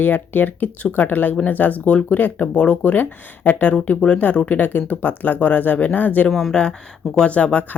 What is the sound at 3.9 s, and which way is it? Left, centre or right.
Speech, left.